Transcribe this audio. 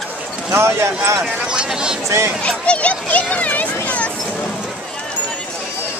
No, ya, ah. Sí. Es que yo quiero estos.